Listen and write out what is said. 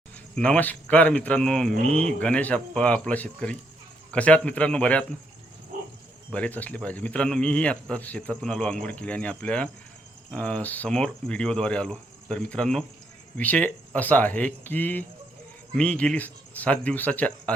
नमस्कार मित्रांनो, मी गणेश आप्पा, आपला शेतकरी. कसे आहात मित्रांनो? बरे आहात ना? बरेच असले पाहिजे. मित्रांनो, मीही आत्ता शेतातून आलो, आंघोळ केली आणि आपल्या समोर व्हिडिओद्वारे आलो. तर मित्रांनो, विषय असा आहे की मी गेली 7 दिवसाच्या.